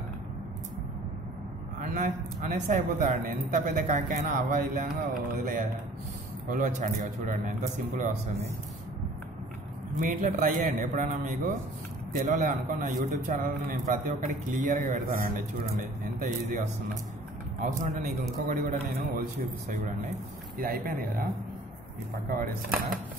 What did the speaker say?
అనేస్తే అయిపోతాడండి. ఎంత పెద్ద కంకి అయినా అవ్వ ఇలాగా వదలవచ్చండి. ఇక చూడండి ఎంత సింపుల్గా వస్తుంది. మీ ఇంట్లో ట్రై చేయండి. ఎప్పుడైనా మీకు తెలియలేదు అనుకో, నా యూట్యూబ్ ఛానల్లో నేను ప్రతి ఒక్కటి క్లియర్గా పెడతానండి. చూడండి ఎంత ఈజీగా వస్తుందో. అవసరం అంటే నీకు ఇంకొకటి కూడా నేను ఒలిచి చూపిస్తాను చూడండి. ఇది అయిపోయింది కదా, ఈ పక్క పడేస్తున్నా.